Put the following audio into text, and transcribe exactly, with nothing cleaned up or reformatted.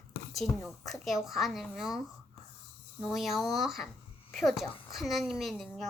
진노, 크게 화내며 노여워함, 표적, 하나님의 능력.